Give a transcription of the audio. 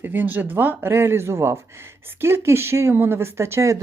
Він же два реалізував. Скільки ще йому не вистачає?